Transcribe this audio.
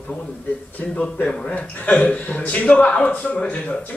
이제 진도 때문에. 진도가 아무 필요 없는 거예요, 진도. 지금.